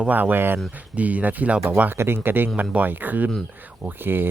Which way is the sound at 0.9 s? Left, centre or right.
Right.